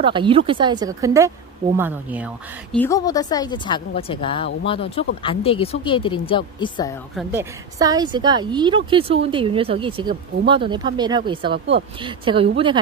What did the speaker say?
가 이렇게 사이즈가 큰데 5만원이에요. 이거보다 사이즈 작은 거 제가 5만원 조금 안 되게 소개해드린 적 있어요. 그런데 사이즈가 이렇게 좋은데 이 녀석이 지금 5만원에 판매를 하고 있어갖고 제가 요번에